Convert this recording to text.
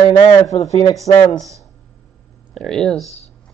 99 for the Phoenix Suns. There he is.